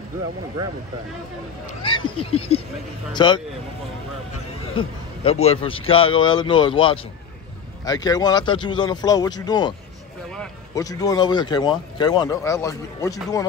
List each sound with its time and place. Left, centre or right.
1.8 s a man's voice: left
4.7 s a man's voice: left